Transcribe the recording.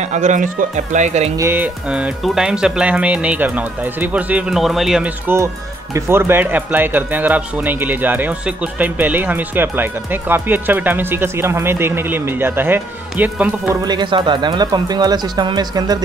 अगर हम इसको अप्लाई करेंगे 2 टाइम्स अप्लाई हमें नहीं करना होता है, सिर्फ और सिर्फ नॉर्मली हम इसको before bed apply करते हैं। अगर आप सोने के लिए जा रहे हैं उससे कुछ टाइम पहले ही हम इसको अप्लाई करते हैं। काफ़ी अच्छा विटामिन सी का सीरम हमें देखने के लिए मिल जाता है। ये एक पंप फॉर्मूले के साथ आता है, मतलब पंपिंग वाला सिस्टम हमें इसके अंदर।